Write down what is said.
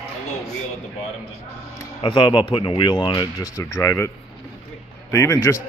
A little wheel at the bottom. Just. I thought about putting a wheel on it just to drive it. But even just